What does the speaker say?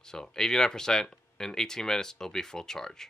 So 89% in 18 minutes, it'll be full charge.